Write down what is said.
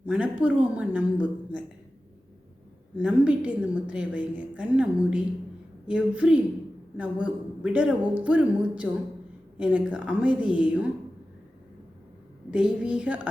மனப்பூர்வமாக நம்புங்க. நம்பிட்டு இந்த முத்திரையை வைங்க. கண்ணை மூடி நான் விடுற ஒவ்வொரு மூச்சும் எனக்கு அமைதியையும் தெய்வீக.